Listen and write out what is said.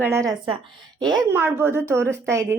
ರಸ ಹೇಗೆ ಮಾಡ್ಬೋದು ತೋರಿಸ್ತಾ ಇದ್ದೀನಿ.